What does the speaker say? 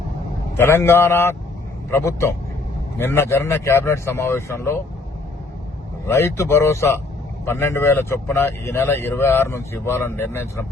తెలంగాణ ప్రభుత్వం నిన్న జరిగిన కేబినెట్ సమావేశంలో రైతు భరోసా 12,000 చొప్పున ఈ నెల 26 నుంచి ఇవ్వాలని నిర్ణయించడం.